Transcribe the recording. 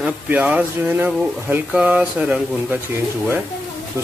अब प्याज जो है ना वो हल्का सा रंग उनका चेंज हुआ है, तो।